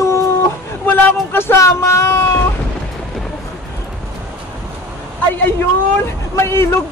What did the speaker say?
Wala akong kasama. Ay, ayun! May ilog.